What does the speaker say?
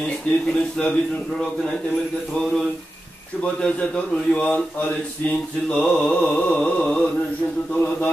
Cinstitului slăvitul proroc înainte mergătorul și botezătorul Ioan ale Sfinților și întru.